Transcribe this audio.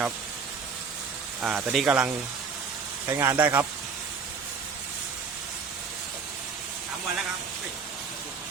ครับ ตอนนี้กำลัง ใช้งานได้ครับ 3 วันแล้วครับ